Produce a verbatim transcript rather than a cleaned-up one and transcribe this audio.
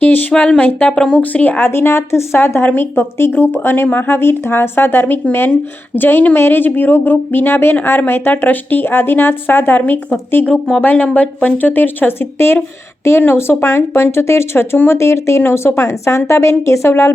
કેશવાલ મહેતા, પ્રમુખ, શ્રી આદિનાથ શાહ ધાર્મિક ભક્તિ ગ્રુપ અને મહાવીર ધા- શાહ ધાર્મિક main Jain marriage bureau group. Binaben R Mehta, trustee, Adinath Shah ધાર્મિક ભક્તિ group. Mobile number પંચોતેર છ સિત્તેર તેર નવસો પાંચ, પંચોતેર છ ચુમ્મોતેર તેર નવસો પાંચ. શાંતાબેન કેશવલાલ.